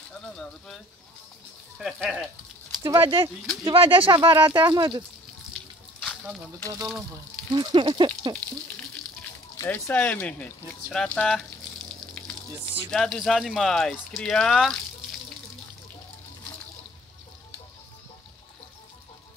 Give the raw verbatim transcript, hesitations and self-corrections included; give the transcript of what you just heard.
Não, não, não, depois. Tu vai, de... tu vai deixar barato, é, Armando? Ah, não, depois eu dou lambanha. É isso aí, minha gente. Tratar, cuidar dos animais, criar.